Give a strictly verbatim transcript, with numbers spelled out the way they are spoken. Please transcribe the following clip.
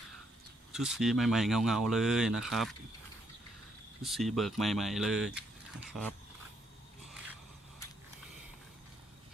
ชุดสีใหม่ๆเงาๆเลยนะครับ ชุดสีเบิกใหม่ ๆ เลยนะครับ